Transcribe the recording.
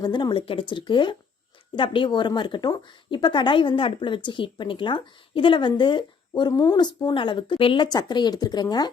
வந்து நம்மளுக்கு கிடச்சிருக்கு. இது அப்படியே ஓரமாக இருக்கட்டும். இப்போ கடாய் வந்து அடுப்பில் வச்சு ஹீட் பண்ணிக்கலாம். இதில் வந்து ஒரு 3 ஸ்பூன் அளவுக்கு வெள்ளை சர்க்கரை எடுத்துருக்குறேங்க.